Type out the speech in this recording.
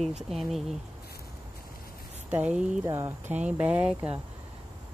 And he stayed or came back or.